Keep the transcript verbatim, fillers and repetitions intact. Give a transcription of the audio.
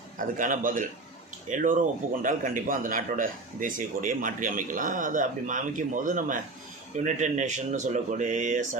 அதுக்கான பதில், எல்லோரும் ஒப்புக்கொண்டால் கண்டிப்பாக அந்த நாட்டோட தேசிய கொடியை மாற்றி அமைக்கலாம். அது அப்படி அமைக்கும் போது நம்ம யுனைடெட் நேஷன்னு சொல்லக்கூடிய.